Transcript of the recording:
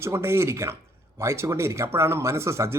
വായിച്ചുകൊണ്ടേയിരിക്കണം, വായിച്ചുകൊണ്ടേയിരിക്കണം. അപ്പോഴാണ് മനസ്സ്.